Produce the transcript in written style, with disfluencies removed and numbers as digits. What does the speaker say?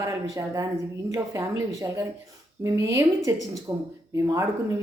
విషయాలు కానీ, ఇంట్లో ఫ్యామిలీ విషయాలు కానీ మేమేమి చర్చించుకోము. మేము ఆడుకునే.